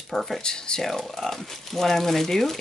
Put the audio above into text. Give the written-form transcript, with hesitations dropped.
Perfect. So what I'm going to do